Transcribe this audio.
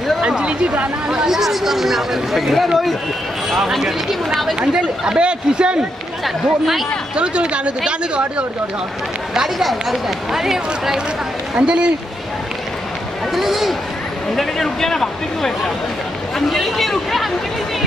अंजलि जी गाना आने वाला है आपका मुनावर। रोहित। अंजलि जी मुनावर। अंजलि, अबे किशन, 2 मिनट। चलो चलो, जाने दो जाने दो, हट जाओ हट जाओ हट जाओ। गाड़ी का है, गाड़ी का है। अरे वो ड्राइवर। अंजलि, अंजलि जी, अंजलि जी रुकिए ना, भागते क्यों ऐसे? अंजलि जी रुकिए, अंजलि जी।